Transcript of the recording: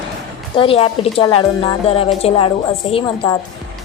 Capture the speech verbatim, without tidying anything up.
तर या पिठीच्या लाडूंना दराव्याचे लाडू असेही म्हणतात.